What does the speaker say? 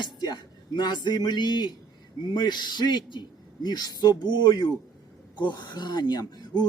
На землі ми шиті між собою коханням.